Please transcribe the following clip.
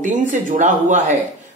से जुड़ा हुआ है।